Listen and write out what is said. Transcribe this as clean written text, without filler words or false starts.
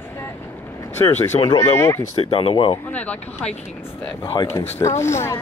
Seriously, someone dropped their walking stick down the well. Oh no, like a hiking stick. A hiking stick. Oh my.